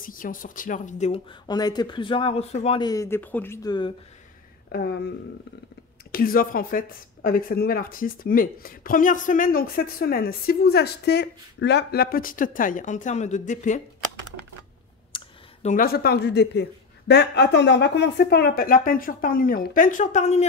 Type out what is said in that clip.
Qui ont sorti leurs vidéos. On a été plusieurs à recevoir des produits qu'ils offrent en fait avec cette nouvelle artiste. Mais première semaine, donc cette semaine, si vous achetez la petite taille en termes de DP, donc là je parle du DP. Ben attendez, on va commencer par la peinture par numéro. Peinture par numéro.